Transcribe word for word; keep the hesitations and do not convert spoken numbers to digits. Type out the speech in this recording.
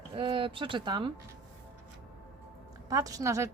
Yy, przeczytam. Patrz na rzeczy.